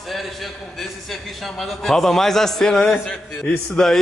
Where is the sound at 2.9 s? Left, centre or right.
Centre.